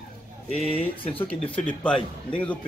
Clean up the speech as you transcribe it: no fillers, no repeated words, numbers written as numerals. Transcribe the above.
Et ce ne sont que des feux de paille. Ndenge.